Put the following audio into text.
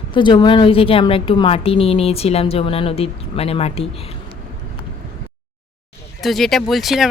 তো যমুনা নদী থেকে আমরা একটু মাটি নিয়ে নিয়েছিলাম, যমুনা নদীর মানে মাটি। তো যেটা বলছিলাম।